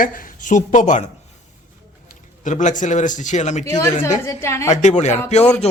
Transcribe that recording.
സൂപ്പറാണ്. XXL വരെ stitch ചെയ്യാനുള്ള മെറ്റീരിയൽ ഉണ്ട്. Georgette ആണ്. അടിപൊളിയാണ്, പ്യൂർ.